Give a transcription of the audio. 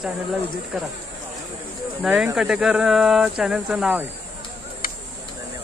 चॅनलला व्हिजिट करा. नयन कटेकर चॅनलचं नाव आहे.